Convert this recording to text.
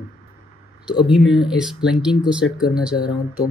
तो अभी मैं इस ब्लिंकिंग को सेट करना चाह रहा हूँ, तो।